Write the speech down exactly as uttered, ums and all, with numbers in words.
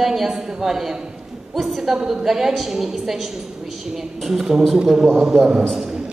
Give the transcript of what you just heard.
Не остывали. Пусть всегда будут горячими и сочувствующими. Чувство высокой благодарности.